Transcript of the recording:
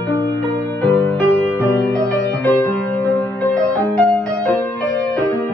(no speech)